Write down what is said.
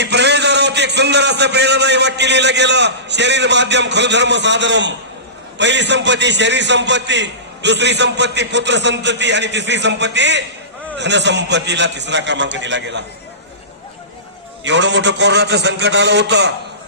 प्रवेशद्वारावरती एक सुंदर असं प्रेरणादायी वाक्य लिहिलं गेलं, शरीर माध्यम खलु धर्म साधनम. पहिली संपत्ती शरीर संपत्ती, दुसरी संपत्ती पुत्र संतती आणि तिसरी संपत्ती धनसंपत्तीला तिसरा क्रमांक दिला गेला. एवढं मोठं कोरोनाचं संकट आलं होतं.